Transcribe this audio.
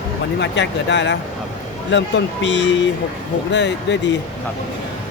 วันนี้มาแจ้งเกิดได้นะ ครับ เริ่มต้นปี 66 ได้ด้วยดี ครับ